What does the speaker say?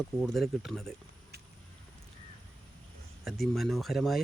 കൂടുതൽ കിട്ടുന്നത്. അതിമനോഹരമായ.